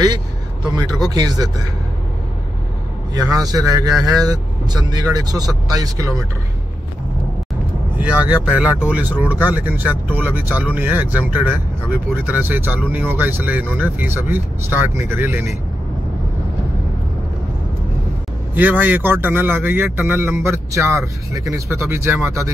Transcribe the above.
तो मीटर को खींच देते हैं। यहाँ से रह गया है चंडीगढ़ 127 किलोमीटर। ये आ गया पहला टोल इस रोड का, लेकिन शायद टोल अभी चालू नहीं है, एग्जेम्प्टेड है, अभी पूरी तरह से चालू नहीं होगा, इसलिए इन्होंने फीस अभी स्टार्ट नहीं करी है लेनी। ये भाई एक और टनल आ गई है, टनल नंबर 4, लेकिन इस पे तो अभी जय माता दी।